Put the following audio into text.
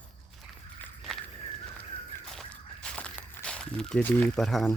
เจดีย์ประธาน